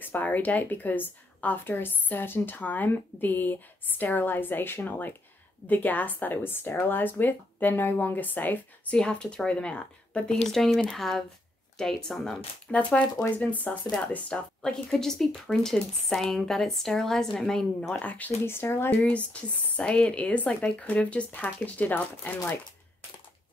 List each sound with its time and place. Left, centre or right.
0.0 s speech: left
8.9 s speech: centre